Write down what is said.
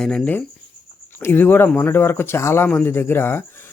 అండి. ఇవి కూడా మొన్నటి వరకు చాలామంది దగ్గర.